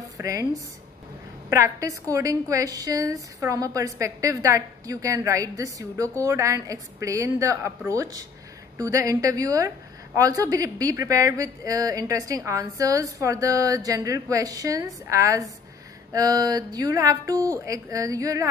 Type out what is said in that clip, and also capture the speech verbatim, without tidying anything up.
Friends. Practice coding questions from a perspective that you can write the pseudocode and explain the approach to the interviewer. Also be, be prepared with uh, interesting answers for the general questions, as uh, you'll have to uh, you'll